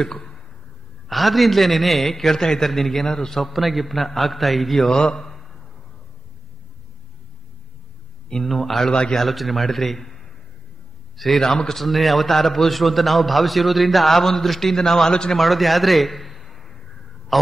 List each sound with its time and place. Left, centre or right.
0.0 s a sound: centre
1.0 s a man's voice: centre
2.7 s a man's voice: centre
3.3 s a man's voice: centre
5.0 s a man's voice: centre
5.3 s a sound: centre
8.5 s a man's voice: centre
11.4 s a man's voice: centre
15.0 s a man's voice: left
15.3 s a man's voice: centre
17.3 s a sound: centre